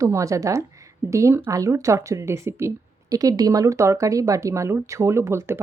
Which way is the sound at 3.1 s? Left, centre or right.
Right.